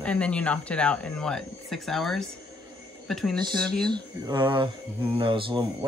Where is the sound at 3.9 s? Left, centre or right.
Centre.